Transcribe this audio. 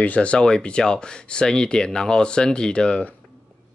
绿色稍微比较深一点，然后身体的。